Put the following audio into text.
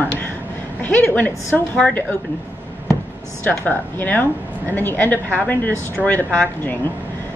I hate it when it's so hard to open stuff up, you know? And then you end up having to destroy the packaging.